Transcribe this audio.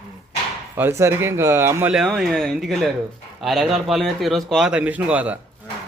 వచ్చేసరికి ఇంకా అమ్మలేమో ఇంటికి వెళ్ళారు. 6 ఎకరాల పొలం అయితే ఈరోజు కోత, మిషన్ కోత.